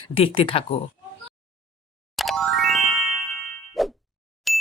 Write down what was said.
দেখতে থাকো।